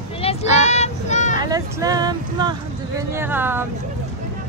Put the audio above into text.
على سلامتنا de venir.